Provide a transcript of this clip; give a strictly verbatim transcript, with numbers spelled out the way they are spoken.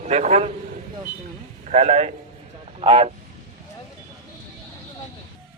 দেখুন খেলায় আজ।